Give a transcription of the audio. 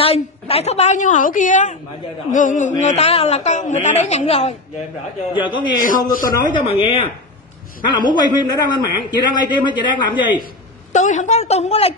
Tại có bao nhiêu hộ kia người ta là con người ta đã nhận rồi. Giờ có nghe không? Tôi nói cho mà nghe. Hay là muốn quay phim để đăng lên mạng? Chị đang livestream hay chị đang làm gì? Tôi không có.